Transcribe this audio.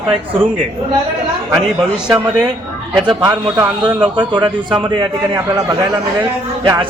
एक सुरुंग आहे आणि भविष्यामध्ये याचं फार मोठं आंदोलन लवकर थोड्या दिवसामध्ये या ठिकाणी आपल्याला बघायला मिळेल. या.